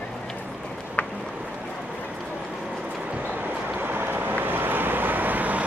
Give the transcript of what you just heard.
(no speech)